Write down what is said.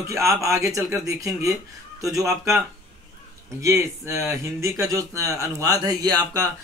क्योंकि आप आगे चलकर देखेंगे तो जो आपका ये हिंदी का जो अनुवाद है ये आपका।